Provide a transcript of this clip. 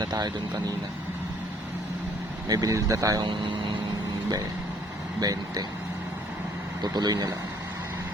Na tayo doon kanina. May binili na tayong 20. Tutuloy na lang.